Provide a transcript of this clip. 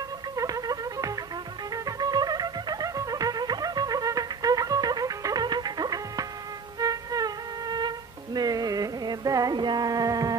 Nirdaya.